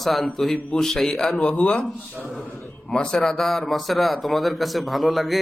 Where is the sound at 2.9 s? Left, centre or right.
Centre.